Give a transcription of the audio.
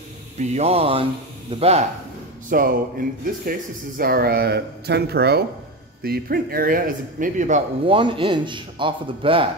beyond the back. So in this case, this is our 10 Pro. The print area is maybe about 1 inch off of the back.